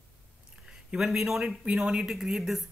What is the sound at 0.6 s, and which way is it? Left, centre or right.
Speech, centre.